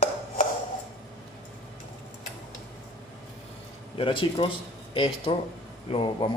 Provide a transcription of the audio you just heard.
Y ahora, chicos, esto lo vamos